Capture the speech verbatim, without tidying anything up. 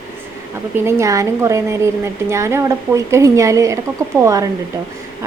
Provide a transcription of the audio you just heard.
അപ്പോൾ പിന്നെ ഞാനും കുറേ നേരം ഇരുന്നിട്ട് ഞാനും അവിടെ പോയി കഴിഞ്ഞാൽ ഇടയ്ക്കൊക്കെ പോകാറുണ്ട് കേട്ടോ.